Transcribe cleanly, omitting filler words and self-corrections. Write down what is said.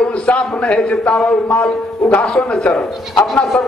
साफ नहि होइ छै ताबे ओ माल ओ घासो नहि चरत। अपना सब।